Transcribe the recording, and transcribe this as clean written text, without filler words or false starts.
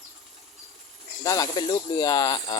ด้านหลังก็เป็นรูปเรือ